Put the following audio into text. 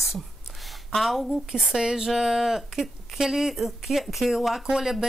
Algo que seja que o acolha bem.